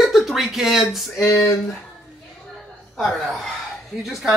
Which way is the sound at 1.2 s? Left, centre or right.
Left.